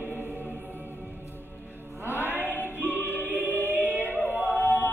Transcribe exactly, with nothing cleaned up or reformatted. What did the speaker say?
I keep.